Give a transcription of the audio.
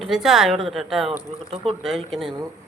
ചായ കൊടുക്കട്ടെ കേട്ടോ. കുട്ടിക്കുട്ടി ഫുഡ് കഴിക്കണേന്ന്.